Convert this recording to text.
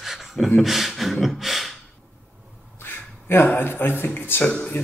Mm-hmm. Mm-hmm. Yeah, I think it's a, you